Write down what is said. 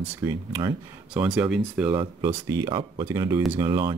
Screen. All right, so once you have installed that plus the app, what you're going to do is you're going to launch.